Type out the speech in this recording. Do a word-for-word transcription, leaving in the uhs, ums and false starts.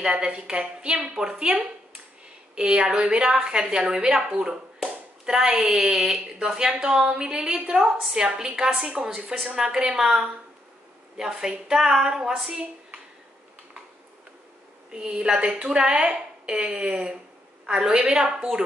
Es decir, que es cien por cien eh, aloe vera, gel de aloe vera puro. Trae doscientos mililitros, se aplica así como si fuese una crema de afeitar o así. Y la textura es eh, aloe vera puro.